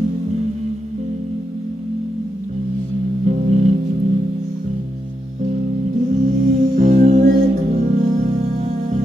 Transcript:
Be reckless.